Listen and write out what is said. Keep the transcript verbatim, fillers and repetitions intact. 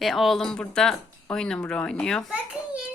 Ve oğlum burada oyun hamuru oynuyor. Bakın.